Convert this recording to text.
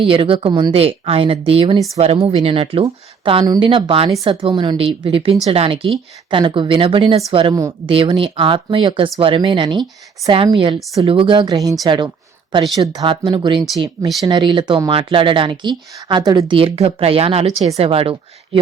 ఎరుగక ముందే ఆయన దేవుని స్వరము వినునట్లు తానుండిన బానిసత్వము నుండి విడిపించడానికి తనకు వినబడిన స్వరము దేవుని ఆత్మ యొక్క స్వరమేనని శామ్యూల్ సులువుగా గ్రహించాడు. పరిశుద్ధాత్మను గురించి మిషనరీలతో మాట్లాడడానికి అతడు దీర్ఘ ప్రయాణాలు చేసేవాడు.